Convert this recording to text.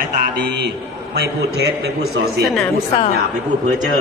ตาดี ไม่พูดเท็จ ไม่พูดส่อเสียดไม่พูดคำหยาบไม่พูดเพ้อเจ้อ